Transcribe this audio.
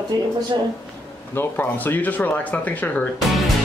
No problem. So you just relax, nothing should hurt.